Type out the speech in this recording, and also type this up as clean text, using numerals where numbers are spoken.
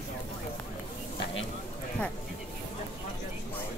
ไหน 係。